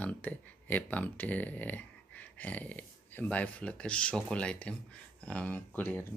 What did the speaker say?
আনতে এই পাম্পটি বায়োফ্লকের সকল আইটেম কুরিয়ার।